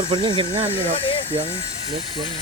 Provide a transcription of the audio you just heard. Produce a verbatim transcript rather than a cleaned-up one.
เพิ่นยังเห็นงานอยู่ครับเสียงเหล็กเสียง